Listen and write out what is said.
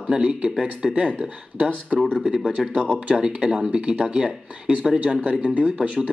लेई केपेक्स दे तैह्त 10 करोड़ रपें दे बजट दा औपचारिक ऐलान बी कीता गेआ ऐ। इस बारै जानकारी दिंदे होई पशु ते।